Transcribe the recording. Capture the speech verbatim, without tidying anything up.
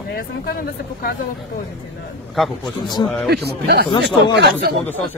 Ne, ja samo kažem da se pokazalo pozitivno. Kako pozitivno? E, hoćemo pričati o Zašto islamu? Samo sekundu, samo.